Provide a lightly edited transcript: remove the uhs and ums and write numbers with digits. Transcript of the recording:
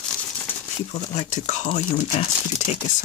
People that like to call you and ask you to take a